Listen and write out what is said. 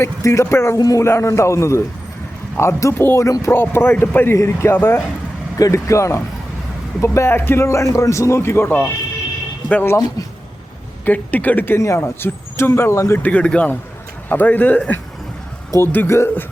വ്യക്തിയുടെ പിഴവ് മൂലമാണ് ഉണ്ടാവുന്നത്. അതുപോലും പ്രോപ്പറായിട്ട് പരിഹരിക്കാതെ കെടുക്കുകയാണ്. ഇപ്പോൾ ബാക്കിലുള്ള എൻട്രൻസ് നോക്കിക്കോട്ടോ, വെള്ളം കെട്ടിക്കെടുക്കുക തന്നെയാണ്. ചുറ്റും വെള്ളം കെട്ടിക്കെടുക്കുകയാണ്. അതായത് കൊതുക്.